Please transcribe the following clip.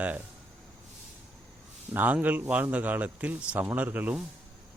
நாங்கள் வாழ்ந்த காலத்தில் சமணர்களும்